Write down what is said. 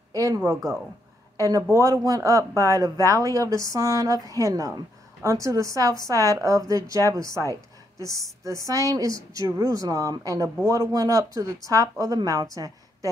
Enrogel. And the border went up by the valley of the son of Hinnom unto the south side of the Jebusite. The same is Jerusalem. And the border went up to the top of the mountain.